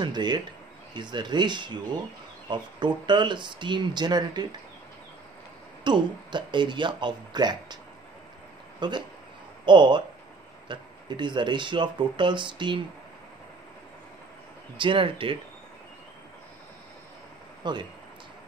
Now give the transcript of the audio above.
Rate is the ratio of total steam generated to the area of grate, okay, or that it is the ratio of total steam generated, okay,